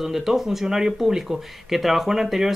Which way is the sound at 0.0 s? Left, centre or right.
Centre.